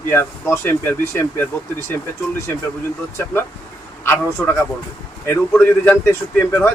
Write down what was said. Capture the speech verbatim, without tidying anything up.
Ampere, দশ ampere, বিশ ampere, বত্রিশ এম্পিয়ার, চল্লিশ এম্পিয়ার পর্যন্ত হচ্ছে আপনার আঠারোশো টাকা পড়বে। এর উপরে যদি যান তেষট্টি এম্পিয়ার হয়।